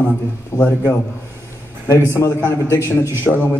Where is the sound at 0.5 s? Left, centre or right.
Left.